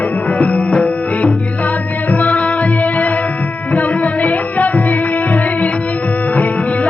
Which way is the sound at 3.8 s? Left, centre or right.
Left.